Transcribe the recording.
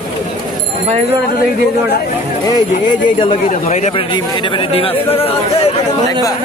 ভাই এই জোড়াটা দেখি, এই জোড়াটা। এই যে এইটা লোক, এটা ধরো, এটা পেটে ডিম, এটা পেটে ডিম আছে, দেখবা।